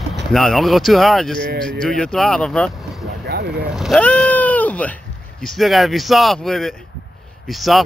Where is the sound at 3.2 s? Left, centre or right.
Right.